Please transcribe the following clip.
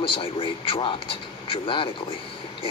Homicide rate dropped dramatically.